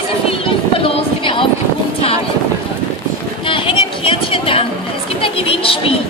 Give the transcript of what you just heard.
Diese vielen Luftballons, die wir aufgepumpt haben, da hängen Kärtchen dran. Es gibt ein Gewinnspiel.